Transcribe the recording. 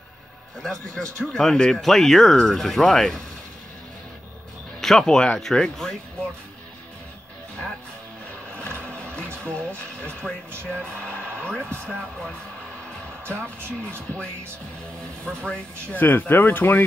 And that's because two guys Hyundai players is right. Couple hat tricks. Great look at these goals as Brayden Schenn rips that one. Top cheese, please, for Brayden Schenn. Since February